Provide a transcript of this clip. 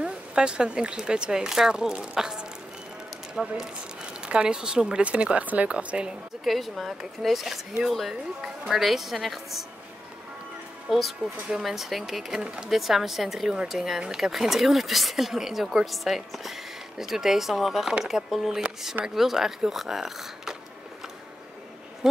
50 cent inclusief B2 per rol. Echt. Love it. Ik hou niet eens van snoep, maar dit vind ik wel echt een leuke afdeling. De keuze maken. Ik vind deze echt heel leuk. Maar deze zijn echt oldschool voor veel mensen, denk ik. En dit samen zijn 300 dingen. En ik heb geen 300 bestellingen in zo'n korte tijd. Dus ik doe deze dan wel weg, want ik heb al lollies. Maar ik wil ze eigenlijk heel graag.